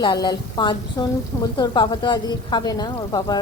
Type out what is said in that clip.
লাল লাল। পাঁচজন বলতে ওর পাপা তো আজকে খাবে না, ওর পাপা।